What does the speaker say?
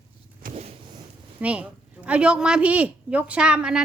นี่ เอายกมาพี่ ยกชามอันนั้น